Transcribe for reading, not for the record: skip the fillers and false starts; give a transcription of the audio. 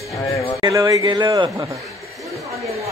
गेलो बाई गेलो.